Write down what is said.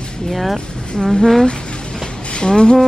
Yep.